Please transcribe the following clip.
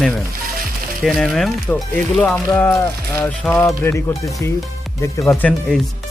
10 mm। তো এগুলো আমরা সব রেডি করতেছি, দেখতে পাচ্ছেন এই।